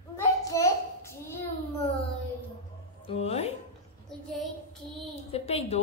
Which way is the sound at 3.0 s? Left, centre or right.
Left.